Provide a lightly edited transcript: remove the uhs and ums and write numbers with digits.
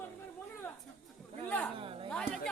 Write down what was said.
இல்ல நான் எங்க?